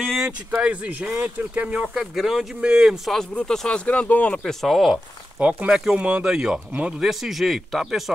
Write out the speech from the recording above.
Gente, tá exigente, ele quer minhoca grande mesmo, só as brutas, só as grandonas, pessoal, ó. Ó como é que eu mando aí, ó. Mando desse jeito, tá, pessoal?